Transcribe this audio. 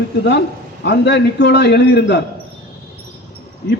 தான் அந்த நிக்கோலா எழுதியிருந்தார்.